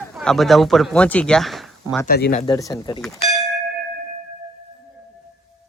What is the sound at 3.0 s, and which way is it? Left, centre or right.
Speech, centre.